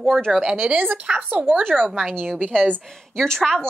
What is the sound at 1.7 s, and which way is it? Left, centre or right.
Speech, centre.